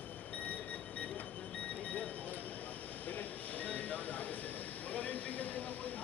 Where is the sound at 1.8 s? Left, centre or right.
Left.